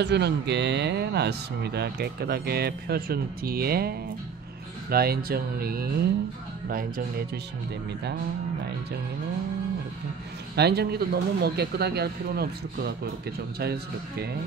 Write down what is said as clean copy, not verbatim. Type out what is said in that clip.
펴주는 게 낫습니다. 깨끗하게 펴준 뒤에 라인 정리 해주시면 됩니다. 라인 정리는 이렇게, 라인 정리도 너무 뭐 깨끗하게 할 필요는 없을 것 같고 이렇게 좀 자연스럽게.